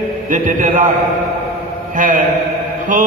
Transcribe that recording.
The Tetrarch had